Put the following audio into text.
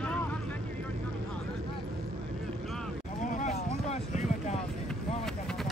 One rush, 3,000.